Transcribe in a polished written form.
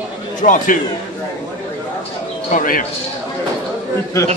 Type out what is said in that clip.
Draw two. Oh, right here.